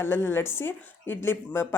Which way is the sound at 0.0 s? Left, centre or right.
Left.